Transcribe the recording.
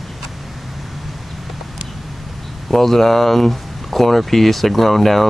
Welded on corner piece, I ground down.